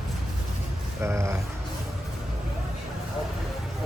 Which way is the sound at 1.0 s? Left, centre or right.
Centre.